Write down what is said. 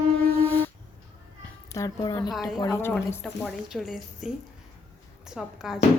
তারপর অনেকটা পরেই চলে এসেছি। সব কাজ।